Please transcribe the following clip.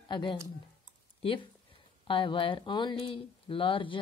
again. If I were only larger.